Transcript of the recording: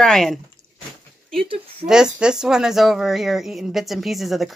Trying. Eat the crust. This one is over here eating bits and pieces of the